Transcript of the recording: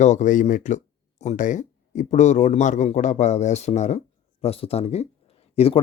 ఒక 1000 మెట్లు ఉంటాయి. ఇప్పుడు రోడ్డు మార్గం కూడా వేస్తున్నారు ప్రస్తుతానికి. ఇది కూడా.